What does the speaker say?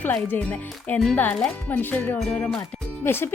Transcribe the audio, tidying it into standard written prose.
Fly ചെയ്യുന്നത്. എന്താല്ലേ മനുഷ്യരുടെ ഓരോരോ മാറ്റം. വിശപ്പ്.